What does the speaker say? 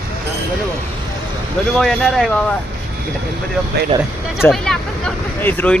गणूभाऊ, गणूभाऊ येणार आहे बाबा, गणपती बाप्पा येणार आहे. चल. पहिले आपण जाऊन. रोहिणी.